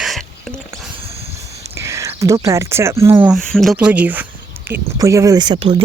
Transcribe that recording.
До перця, ну, до плодів. Появилися плоди.